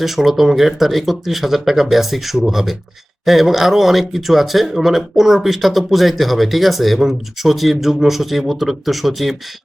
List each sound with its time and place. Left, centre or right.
0.0 s speech: centre